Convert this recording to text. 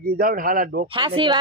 જાવ ને હાલા ડોક્ટર. હાસી.